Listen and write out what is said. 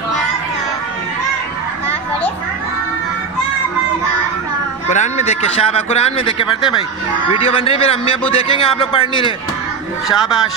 कुरान में देख के, शाबाश, कुरान में देख के पढ़ते हैं भाई। वीडियो बन रही है, फिर अम्मी अब्बू देखेंगे, आप लोग पढ़ नहीं रहे। शाबाश।